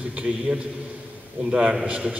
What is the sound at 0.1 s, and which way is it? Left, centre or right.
A man's voice, centre.